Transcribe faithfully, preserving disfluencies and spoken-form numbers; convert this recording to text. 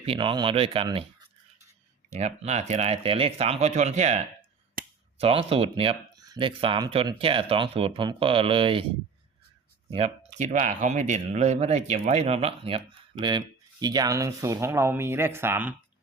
พี่น้องมาด้วยกันนี่ นี่ครับน่าเสียดายแต่เลขสามเขาชนแค่ สองสูตรนี่ครับเลขสามชนแค่สองสูตรผมก็เลย นี่ครับคิดว่าเขาไม่เด่นเลยไม่ได้เก็บไว้นะครับเนาะนี่ครับเลยอีกอย่างหนึ่งสูตรของเรามีเลขสาม